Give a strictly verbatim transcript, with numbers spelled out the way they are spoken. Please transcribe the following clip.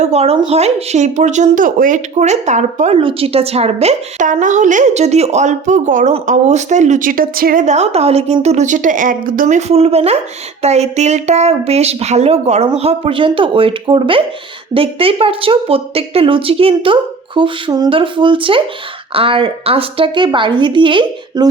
গরম হয় সেই পর্যন্ত ওয়েট করে তারপর লুচিটা ছাড়বে। তা না হলে যদি অল্প গরম অবস্থায় লুচিটা ছেড়ে দাও তাহলে কিন্তু লুচিটা একদমই ফুলবে না। তাই তেলটা বেশ ভালো গরম হওয়া পর্যন্ত ওয়েট করবে। দেখতেই পারছো প্রত্যেকটা লুচি কিন্তু খুব সুন্দর ফুলছে। আর আঁচটাকে বাড়িয়ে দিয়েই।